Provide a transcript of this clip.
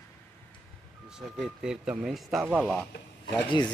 O sorveteiro também estava lá. Já dizia.